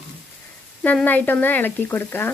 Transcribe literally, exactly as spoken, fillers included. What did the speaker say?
നന്നായിട്ടൊന്ന് ഇളക്കി കൊടുക്കുക.